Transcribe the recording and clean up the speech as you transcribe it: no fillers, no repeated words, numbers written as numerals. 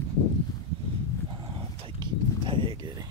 Keep the tag, Eddie.